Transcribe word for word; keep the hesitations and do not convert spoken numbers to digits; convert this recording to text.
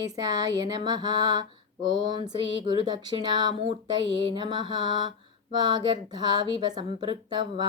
నమః. ఓం శ్రీ గురుదక్షిణామూర్తయే నమః. వాగర్ధావివ సంపృక్త.